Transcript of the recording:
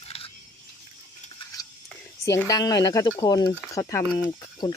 เสียงดังหน่อยนะคะทุกคนเขาทำคน